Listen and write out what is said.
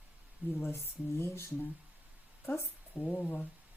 Білосніжна, казкова.